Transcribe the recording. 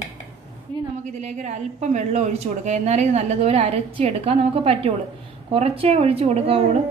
ഇനി നമുക്കിതിലേക്ക് ഒരു അല്പം വെള്ളം ഒഴിച്ചു കൊടുക്കാം. എന്നാലേ ഇത് നല്ലതുപോലെ അരച്ചെടുക്കാൻ നമുക്ക് പറ്റുള്ളൂ. കുറച്ചേ ഒഴിച്ചു കൊടുക്കാവുള്ളൂ.